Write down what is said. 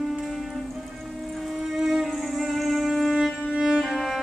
(no speech)